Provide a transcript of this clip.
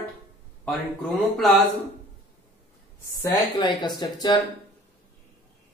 Or in chromoplasm, sac like structure.